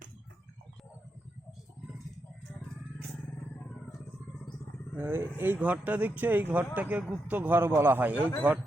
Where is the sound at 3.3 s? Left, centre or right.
Left.